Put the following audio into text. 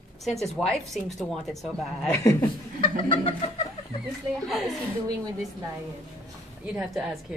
Since his wife seems to want it so bad. Miss Lea, how is he doing with his diet? You'd have to ask him.